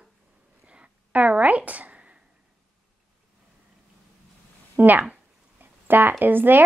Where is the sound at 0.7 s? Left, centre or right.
Right.